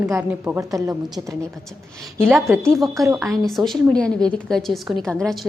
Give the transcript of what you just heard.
గారిని పొగడ్తల్లో ముంచెత్తిన నేపథ్యం. ఇలా ప్రతి ఒక్కరూ ఆయన్ని సోషల్ మీడియాని వేదికగా చేసుకుని కంగ్రాచులేషన్.